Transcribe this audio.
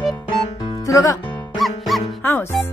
들어가. 하우스.